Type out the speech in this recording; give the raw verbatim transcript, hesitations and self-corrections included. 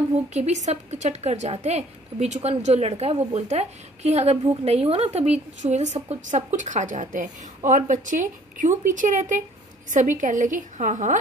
भूख के भी सब चट कर जाते हैं। तो बीचू का जो लड़का है वो बोलता है कि अगर भूख नहीं हो ना तभी चूहे से सब कुछ सब कुछ खा जाते हैं और बच्चे क्यों पीछे रहते। सभी कहने लगे हाँ हाँ।